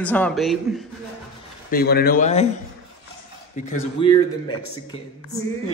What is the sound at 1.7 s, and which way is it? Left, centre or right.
Speech, left.